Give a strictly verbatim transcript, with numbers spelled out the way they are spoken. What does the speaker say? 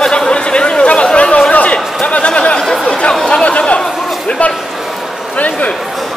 잡아, 그렇지, 왼손으로 잡아, 트라이앵글, 그렇지. 잡아, 잡아, 잡아, 잡아, 잡아, 잡아. 왼발 트라이앵글.